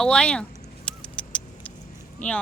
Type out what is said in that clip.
Lawanya. Ni.